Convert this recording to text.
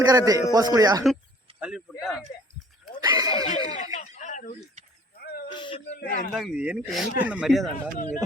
கரத்தி போஸ் குடியா. எனக்கு இந்த மரியாதை.